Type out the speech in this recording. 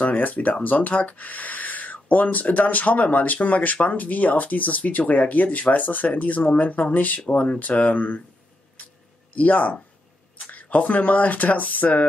Sondern erst wieder am Sonntag. Und dann schauen wir mal. Ich bin mal gespannt, wie ihr auf dieses Video reagiert. Ich weiß das ja in diesem Moment noch nicht. Und ja, hoffen wir mal, dass